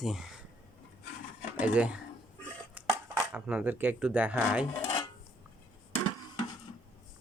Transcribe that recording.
এই যে আপনাদেরকে একটু দেখাই।